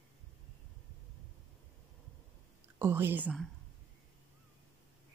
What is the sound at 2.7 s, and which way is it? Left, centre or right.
Speech, centre.